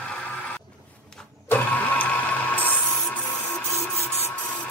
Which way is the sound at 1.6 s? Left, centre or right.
Left.